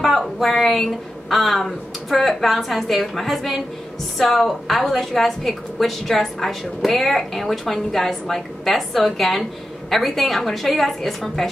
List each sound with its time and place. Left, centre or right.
0.0 s a woman's voice: centre